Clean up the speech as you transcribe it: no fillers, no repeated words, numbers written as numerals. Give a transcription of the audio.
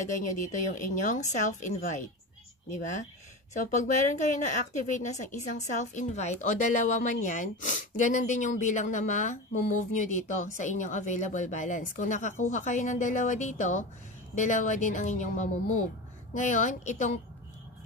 Nyo dito yung inyong self-invite. Di ba? So, pag meron kayo na-activate na isang self-invite o dalawa man yan, ganun din yung bilang na ma-move nyo dito sa inyong available balance. Kung nakakuha kayo ng dalawa dito, dalawa din ang inyong mamomove. Ngayon, itong